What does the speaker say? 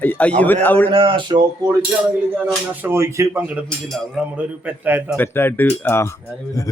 ഇവൻ show quality ആണെങ്കിൽ ഞാൻ അവനെ ഷോയ്ക്ക് പങ്കെടുപ്പിക്കില്ല. അത് നമ്മുടെ ഒരു പെറ്റായിട്ടാണ്. പെറ്റായിട്ട്.